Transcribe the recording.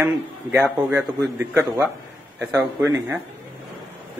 Gap हो गया तो कोई दिक्कत होगा, ऐसा कोई नहीं है।